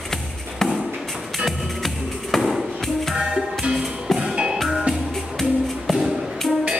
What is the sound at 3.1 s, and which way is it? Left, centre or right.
Music, centre.